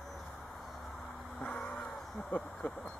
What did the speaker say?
Oh, God.